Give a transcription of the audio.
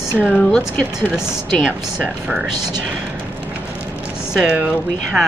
So let's get to the stamp set first. So we have